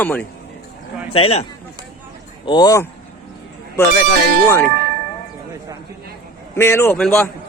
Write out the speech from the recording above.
บ่นี่ ใส่ล่ะ โอ้ เปิดไว้เท่าไหร่งัวนี่ แม่ลูกเป็นบ่